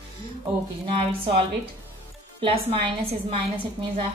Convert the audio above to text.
Okay, now I will solve it. Plus minus is minus, it means I